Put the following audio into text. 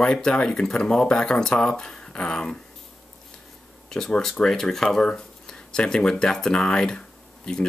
Wiped out, you can put them all back on top. Just works great to recover. Same thing with Death Denied. You can